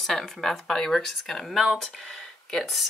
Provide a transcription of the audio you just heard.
Scent from Bath Body Works is gonna melt, get